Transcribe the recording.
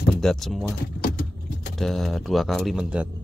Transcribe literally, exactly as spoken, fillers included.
Mendat semua. Ada dua kali mendat.